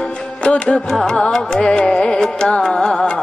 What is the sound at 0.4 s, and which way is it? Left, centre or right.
Music, left.